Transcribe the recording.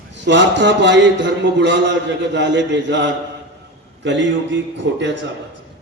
स्वार्थापायी धर्म बुडाला, जग झाले बेजार, कलियुगी खोट्याचा बाजार.